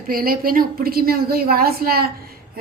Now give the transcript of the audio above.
Fail అయిపోయినా ఇప్పటికీ మేము ఇగో ఇవాళ అసలు.